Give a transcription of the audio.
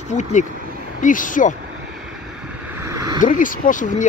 Спутник. И все. Других способов нет.